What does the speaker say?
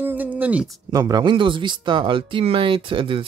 No nic. Dobra, Windows Vista Ultimate,